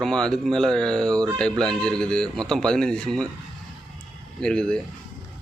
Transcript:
அப்புறமா அதுக்கு மேலே ஒரு டைப்பில் 5 இருக்குது. மொத்தம் 15 சிம்மு இருக்குது.